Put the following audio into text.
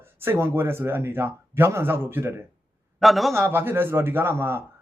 စိတ်ဝမ်းကွဲတဲ့ဆိုတဲ့အနေထားပြောင်းပြန်စောက်လို့ဖြစ်တတ်တယ်။နောက်နံပါတ်5ဘာဖြစ်လဲဆိုတော့ဒီကာလမှာ